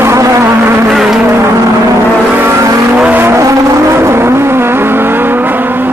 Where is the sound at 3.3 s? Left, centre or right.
Right.